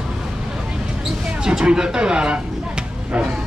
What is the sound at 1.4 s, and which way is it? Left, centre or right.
Speech, centre.